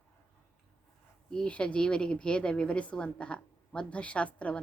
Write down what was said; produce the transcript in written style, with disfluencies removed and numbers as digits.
ಈಶ ಜೀವರಿಗೆ ಭೇದ ವಿವರಿಸುವಂತಹ ಮಧ್ವಶಾಸ್ತ್ರವನ್ನು.